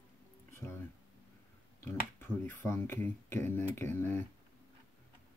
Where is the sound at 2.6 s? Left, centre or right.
Centre.